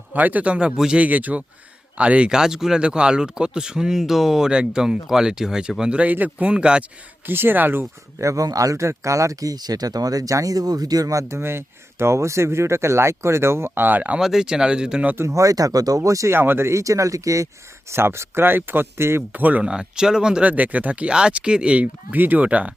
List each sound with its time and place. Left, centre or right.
0.1 s speech: right
7.3 s speech: right
8.2 s speech: right
14.2 s speech: centre
15.0 s speech: right
15.3 s speech: right
16.3 s speech: right
17.9 s speech: right
19.3 s speech: right
19.6 s speech: centre
20.5 s speech: right